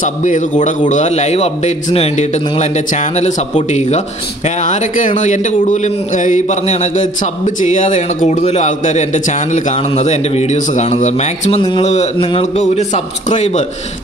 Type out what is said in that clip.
Sub ചെയ്ത് കൂടെ കൂടുക. ലൈവ് അപ്ഡേറ്റ്സിന് വേണ്ടിയിട്ട് നിങ്ങൾ എന്റെ ചാനൽ സപ്പോർട്ട് ചെയ്യുക. ആരൊക്കെയാണ് എന്റെ കൂടുതലും ഈ പറഞ്ഞ കണക്ക് സബ് ചെയ്യാതെയാണ് കൂടുതലും ആൾക്കാർ എന്റെ ചാനൽ കാണുന്നത്, എന്റെ വീഡിയോസ് കാണുന്നത്. മാക്സിമം നിങ്ങൾക്ക് ഒരു സബ്സ്ക്രൈബ്